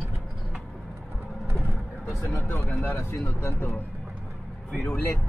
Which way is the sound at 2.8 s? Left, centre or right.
Left.